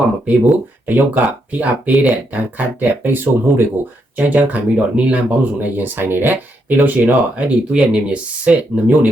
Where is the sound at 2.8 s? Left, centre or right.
Right.